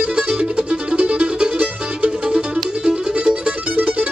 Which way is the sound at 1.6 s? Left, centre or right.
Right.